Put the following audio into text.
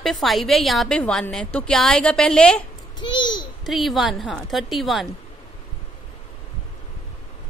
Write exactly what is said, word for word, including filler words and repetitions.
पे फाइव है, यहाँ पे वन है, तो क्या आएगा पहले? Three. Three one, हाँ थर्टी वन।